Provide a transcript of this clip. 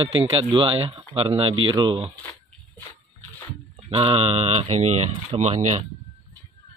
Tingkat 2 ya, warna biru. Nah, ini ya rumahnya.